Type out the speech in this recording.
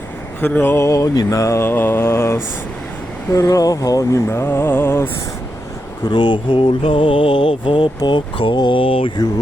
Chroń nas, Królowo pokoju.